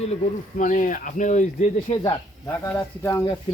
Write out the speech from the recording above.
গরু মানে আপনার ওই যে দেশে যাক, ঢাকা যাক, চিটাগাং যাক।